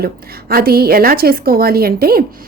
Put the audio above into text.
అది ఎలా చేసుకోవాలి అంటే,